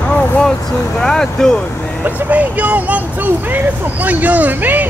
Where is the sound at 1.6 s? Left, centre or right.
Centre.